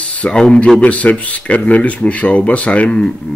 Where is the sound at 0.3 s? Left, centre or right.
Centre.